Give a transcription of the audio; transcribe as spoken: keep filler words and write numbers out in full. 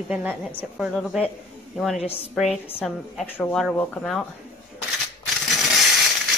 You've been letting it sit for a little bit. You wanna just spray, some extra water will come out.